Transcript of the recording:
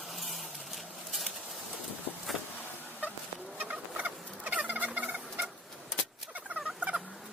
(no speech)